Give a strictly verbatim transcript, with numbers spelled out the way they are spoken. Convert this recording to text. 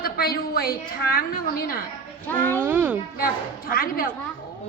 จะไปดูไอ้ช้างนะวันนี้น่ะ อืม แบบช้างที่แบบ